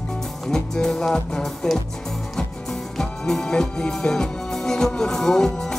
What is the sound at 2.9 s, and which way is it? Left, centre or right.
Music, centre.